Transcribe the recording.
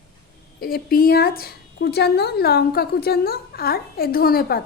এই যে পেঁয়াজ কুচানো, লঙ্কা কুচানো আর এই ধনে পাতা।